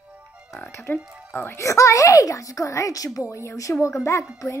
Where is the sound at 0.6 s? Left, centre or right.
Left.